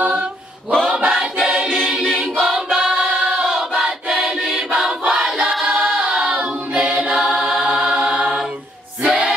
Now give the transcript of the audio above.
Obateli lingomba, obateli bamvwala, umela.